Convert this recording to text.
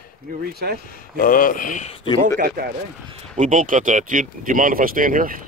Can you reach that? We both got that, eh? We both got that. Do you mind if I stand here?